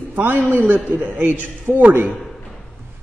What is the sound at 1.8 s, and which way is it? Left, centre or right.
Speech, right.